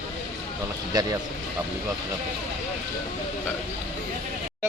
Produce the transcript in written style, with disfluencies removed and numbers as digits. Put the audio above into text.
তল্লাশি জারি আছে, পাবলিকও আছে যথেষ্ট।